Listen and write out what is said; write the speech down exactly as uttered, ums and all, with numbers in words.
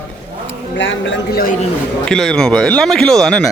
விளாம்பழம் kilo இருநூறு. Kilo இருநூறுவா. எல்லாமே kilo தானே என்ன?